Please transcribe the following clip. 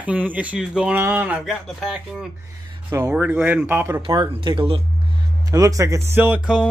Issues going on. I've got the packing, so we're gonna go ahead and pop it apart and take a look. It looks like it's silicone.